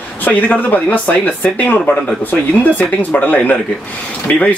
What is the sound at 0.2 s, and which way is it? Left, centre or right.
A man's voice, left.